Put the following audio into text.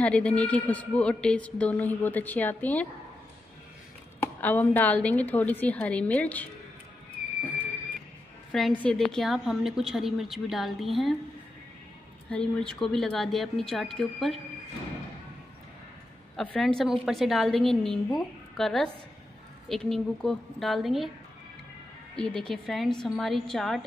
हरे धनिया की खुशबू और टेस्ट दोनों ही बहुत अच्छे आते हैं। अब हम डाल देंगे थोड़ी सी हरी मिर्च। फ्रेंड्स ये देखिए आप, हमने कुछ हरी मिर्च भी डाल दी हैं। हरी मिर्च को भी लगा दिया अपनी चाट के ऊपर। अब फ्रेंड्स हम ऊपर से डाल देंगे नींबू का रस, एक नींबू को डाल देंगे। ये देखिए फ्रेंड्स, हमारी चाट।